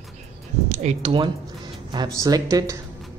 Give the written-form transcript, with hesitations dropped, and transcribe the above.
Eighth one I have selected.